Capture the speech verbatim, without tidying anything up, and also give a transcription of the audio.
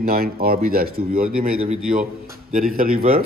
nine R B dash two. We already made a video. There is a reverse.